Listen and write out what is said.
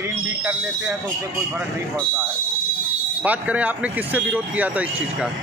भी कर लेते हैं तो उससे कोई फर्क नहीं पड़ता है। बात करें, आपने किससे विरोध किया था इस चीज़ का?